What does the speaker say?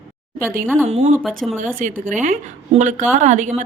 பார்த்திங்கன்னா நான் 3 பச்சை மிளகாய் சேர்த்துக்கிறேன். உங்களுக்கு காரம் அதிகமாக